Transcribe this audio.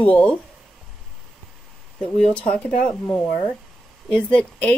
Rule that we'll talk about more is that